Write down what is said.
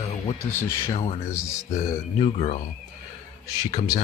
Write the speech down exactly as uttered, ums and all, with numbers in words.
Uh, what this is showing is the new girl. She comes out.